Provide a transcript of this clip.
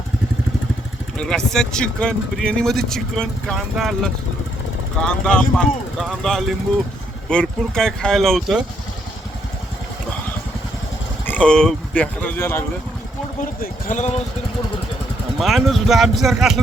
रस्स्यात chicken, बिर्याणीमध्ये chicken, कांदा, लसूण, कांदा, लिंबू, भरपूर काय खायला होतं. ढेकरा ज्या लागलं. पोट भरतंय, खाणारा माणूस तरी पोट भरतंय. माणूस आमच्यासारखा असला.